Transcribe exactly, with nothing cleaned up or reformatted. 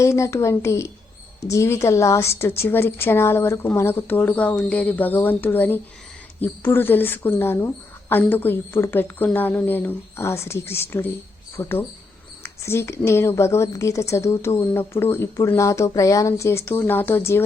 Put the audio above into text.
అయినటువంటి జీవిత లాస్ట్ చివరి క్షణాల వరకు మనకు తోడుగా ఉండేది భగవంతుడు అని ఇప్పుడు తెలుసుకున్నాను. అందుకు ఇప్పుడు పెట్టుకున్నాను నేను ఆ శ్రీకృష్ణుడి ఫోటో. శ్రీ నేను భగవద్గీత చదువుతూ ఉన్నప్పుడు ఇప్పుడు నాతో ప్రయాణం చేస్తూ నాతో జీవ.